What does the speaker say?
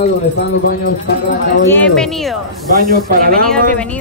Donde están los baños para caballeros. Bienvenidos. Baños para damas. Bienvenidos, bienvenidos.